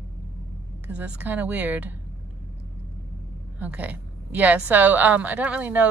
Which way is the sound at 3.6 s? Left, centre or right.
Centre.